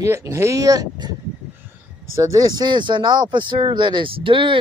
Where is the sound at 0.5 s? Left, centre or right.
Right.